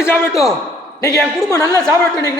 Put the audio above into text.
சாப்பிடட்டும், இன்னைக்கு என் குடும்பம் நல்லா சாப்பிடட்டும். இன்னைக்கு.